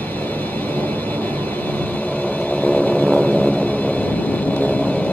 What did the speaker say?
(no speech)